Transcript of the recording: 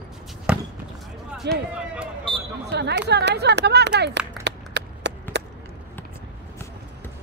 Nice one, nice one, nice one. Come on, guys.